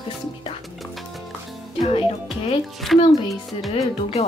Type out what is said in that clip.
하겠습니다. 자, 이렇게 투명 베이스를 녹여.